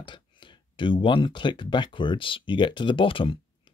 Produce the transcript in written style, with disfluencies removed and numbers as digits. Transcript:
Do one click backwards, you get to the bottom.